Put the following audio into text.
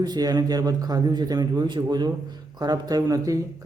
છે અને ત્યારબાદ ખાધું છે. તમે જોઈ શકો છો, ખરાબ થયું નથી.